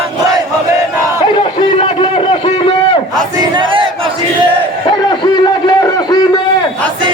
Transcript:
বাংলায় হবে না। এই রশি লাগলে রশি নে, হাসিনা রে ফাঁসি দে। এই রশি লাগলে রশি নে। হাসিনা।